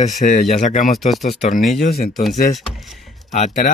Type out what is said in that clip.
Ya sacamos todos estos tornillos, entonces atrás.